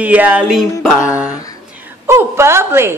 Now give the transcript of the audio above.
Ia limpar. O Publix.